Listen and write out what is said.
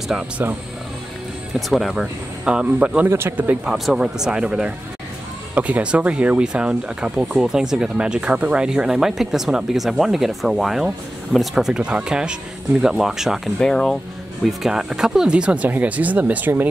Stop, so it's whatever. But let me go check the big pops over at the side over there. Okay guys, so over here we found a couple cool things. We've got the Magic Carpet Ride here, and I might pick this one up because I've wanted to get it for a while. But it's perfect with Hot Cash. Then we've got Lock, Shock, and Barrel. We've got a couple of these ones down here, guys. These are the Mystery Minis.